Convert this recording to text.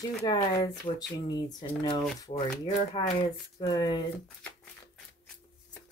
You guys, what you need to know for your highest good.